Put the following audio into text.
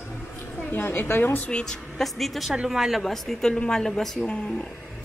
Yan, ito yung switch. Tapos dito siya lumalabas. Dito lumalabas yung